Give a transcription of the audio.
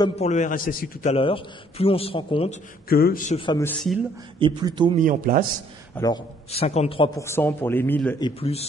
Comme pour le RSSI tout à l'heure, plus on se rend compte que ce fameux SIL est plutôt mis en place. Alors 53% pour les 1000 et plus.